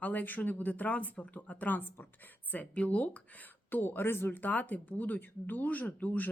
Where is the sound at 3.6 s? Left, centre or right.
Left.